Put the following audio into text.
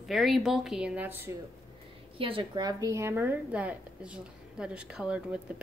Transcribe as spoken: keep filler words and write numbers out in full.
Very bulky in that suit. He has a gravity hammer that is that is colored with the